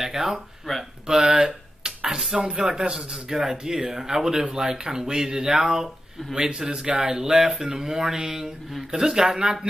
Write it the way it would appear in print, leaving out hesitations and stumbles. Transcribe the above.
Back out. Right. But I just don't feel like that's just a good idea. I would have like kind of waited it out, waited till this guy left in the morning, because this guy's not.